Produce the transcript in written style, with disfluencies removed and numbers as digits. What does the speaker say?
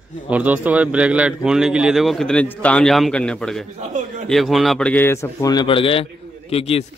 और दोस्तों भाई ब्रेक लाइट खोलने के लिए देखो कितने ताम झाम करने पड़ गए, ये खोलना पड़ गया, ये सब खोलने पड़ गए, क्योंकि।